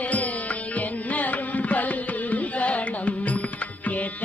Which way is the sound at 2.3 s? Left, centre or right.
Left.